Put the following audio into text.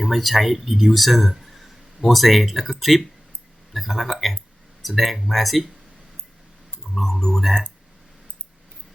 ยังไม่ใช้ reducer Moses แล้วก็คลิป นะครับแล้วก็ add แสดงออกมาสิ ลองดูนะ